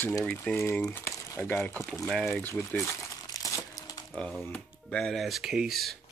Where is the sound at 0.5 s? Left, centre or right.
Left.